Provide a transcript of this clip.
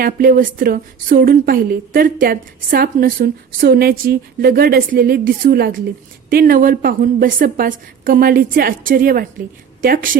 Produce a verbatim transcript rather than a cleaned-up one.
आपले वस्त्र सोडून पाहिले तर त्यात साप नसून सोन्याची लगड असलेले दिसू लागले. ते नवल पाहून बसप्पास कमालीचे आश्चर्य वाटले. त्या क्षणी.